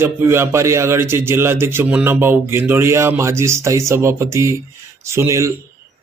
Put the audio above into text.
व्यापारी आघाडीचे जिल्हाध्यक्ष मुन्नाभाऊ गिंदोडिया, माजी स्थायी सभापती सुनील.